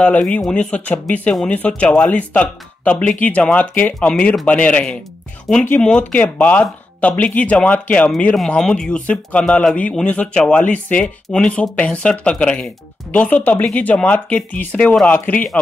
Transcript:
कंधालवी 1926 से 1944 तक तबलीगी जमात के अमीर बने रहे। उनकी मौत के बाद तबलीगी जमात के अमीर मोहम्मद यूसुफ कंधालवी 1944 से 1965 तक रहे। दोस्तों, तबलीगी जमात के तीसरे और आखिरी